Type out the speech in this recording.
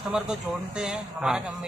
Customer को जोड़ते हैं। हमारा।